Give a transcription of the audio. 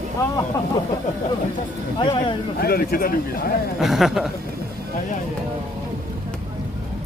아니, 아니, 일로. 기다리고 계세요. 아니, 아니.